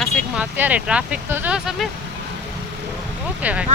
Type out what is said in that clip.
નાસિકમાં અત્યારે ટ્રાફિક તો જો તમે, શું કહેવાય.